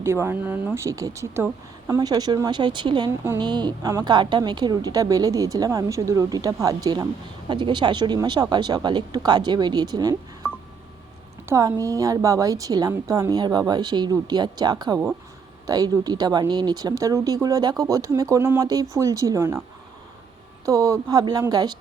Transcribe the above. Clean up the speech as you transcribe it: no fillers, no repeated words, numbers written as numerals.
বানানো শিখেছি। তো আমার শ্বশুরমশাই ছিলেন, উনি আমাকে আটা মেখে রুটিটা বেলে দিয়েছিলাম, আমি শুধু রুটিটা ভাজছিলাম। আজকে শাশুড়ি মা সকাল সকাল একটু কাজে বেরিয়েছিলেন, তো আমি আর বাবাই ছিলাম। তো আমি আর বাবাই সেই রুটি আর চা খাবো, তাই রুটিটা বানিয়ে নিয়েছিলাম। তো রুটিগুলো দেখো প্রথমে কোনো মতেই ফুলছিল না, তো ভাবলাম গ্যাস।